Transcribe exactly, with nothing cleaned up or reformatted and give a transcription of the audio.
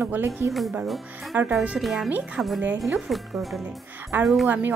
ল'বলৈ কি হ'ল বাৰু। আৰু তাৰপিছত এয়া আমি খাবলৈ আহিলোঁ ফুড কৰ্টলৈ আৰু আমি।